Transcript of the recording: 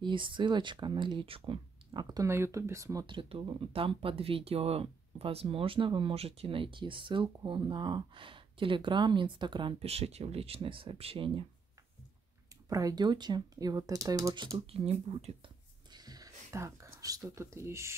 Есть ссылочка на личку. А кто на ютубе смотрит, там под видео, возможно, вы можете найти ссылку на Телеграм, Инстаграм. Пишите в личные сообщения. Пройдете, и вот этой вот штуки не будет. Так, что тут еще?